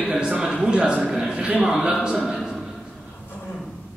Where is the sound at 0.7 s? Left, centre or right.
Centre.